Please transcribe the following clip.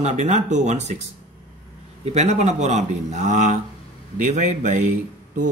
அப்படின்னா 216. இப்போ என்ன பண்ண போகிறோம் அப்படின்னா டிவைட் பை 2.